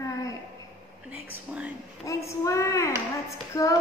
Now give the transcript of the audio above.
Alright. Next one. Next one. Let's go.